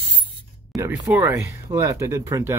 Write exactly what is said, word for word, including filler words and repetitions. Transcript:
Now, before I left, I did print out.